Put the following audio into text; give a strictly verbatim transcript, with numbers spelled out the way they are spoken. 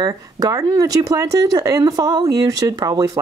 Garden that you planted in the fall, you should probably flatten.